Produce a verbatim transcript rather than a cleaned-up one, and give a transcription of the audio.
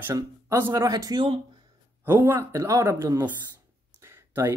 عشان أصغر واحد فيهم هو الأقرب للنص. طيب.